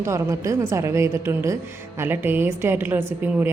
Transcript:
തുറന്നിട്ട് ഒന്ന് സെർവ് ചെയ്തിട്ടുണ്ട്. നല്ല ടേസ്റ്റി ആയിട്ടുള്ള റെസിപ്പിയും കൂടി.